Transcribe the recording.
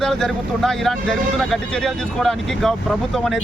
జరుగుతున్నా ఇలాంటి జరుగుతున్న గట్టి చర్యలు తీసుకోవడానికి ప్రభుత్వం అనేది.